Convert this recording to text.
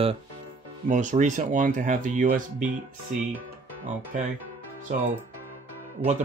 The most recent one to have the USB-C. Okay, so what the